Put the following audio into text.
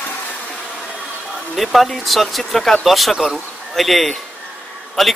नेपाली चलचित्रका दर्शकहरू अहिले।